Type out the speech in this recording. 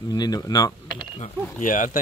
You need to, no, no. Yeah, I think.